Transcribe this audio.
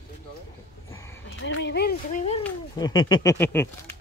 Voy a ver, voy a ver, voy a ver.